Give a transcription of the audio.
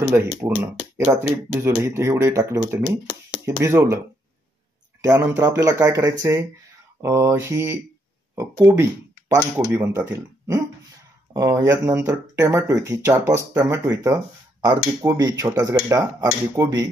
हे पूर्ण हे रात्री भिजवलं, हे एवढे टाकले होते मी, हे भिजवलं. त्यानंतर आपल्याला काय करायचं आहे, ही कोबी, पानकोबी म्हणतात हे. यात नंतर टोमॅटो आहेत, ही 4-5 टोमॅटो इथं, अर्धी कोबी, छोटाच गड्डा, अर्धी कोबी.